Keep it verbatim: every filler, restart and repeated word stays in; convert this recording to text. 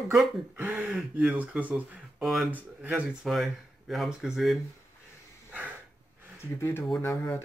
Gucken. Jesus Christus. Und Resi zwei, wir haben es gesehen. Die Gebete wurden erhört.